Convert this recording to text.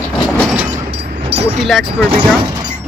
40 lakhs per bigha.